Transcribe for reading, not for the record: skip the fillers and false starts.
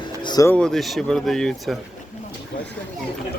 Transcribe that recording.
Солодощі продаються.